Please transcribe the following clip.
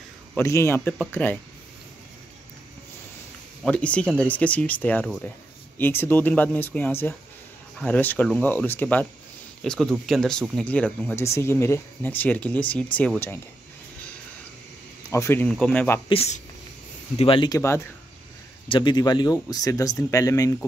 और ये यहाँ पे पक रहा है और इसी के अंदर इसके सीड्स तैयार हो रहे हैं। 1 से 2 दिन बाद मैं इसको यहाँ से हार्वेस्ट कर लूँगा और उसके बाद इसको धूप के अंदर सूखने के लिए रख दूँगा, जिससे ये मेरे नेक्स्ट ईयर के लिए सीड सेव हो जाएंगे। और फिर इनको मैं वापस दिवाली के बाद, जब भी दिवाली हो उससे 10 दिन पहले मैं इनको।